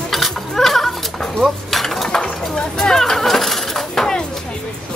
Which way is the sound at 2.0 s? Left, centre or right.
Centre.